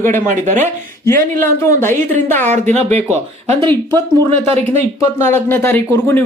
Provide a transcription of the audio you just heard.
ಬಿಡುಗಡೆ ಮಾಡಿದ್ದಾರೆ. ಏನಿಲ್ಲ ಅಂದ್ರೆ ಒಂದು 5ರಿಂದ 6 ದಿನ ಬೇಕು. ಅಂದ್ರೆ 23ನೇ ತಾರೀಕಿಂದ 24ನೇ ತಾರೀಕುವರೆಗೂ ನೀವು.